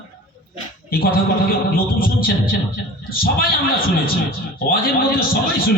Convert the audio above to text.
এই কথাগুলো কেউ নতুন শুনছেন? সবাই আমরা শুনেছি, ওয়াজের মধ্যে সবাই শুনেছি।